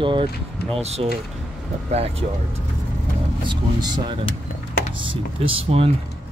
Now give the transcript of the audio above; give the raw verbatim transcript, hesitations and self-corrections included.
Yard and also a backyard. Uh, let's go inside and see this one.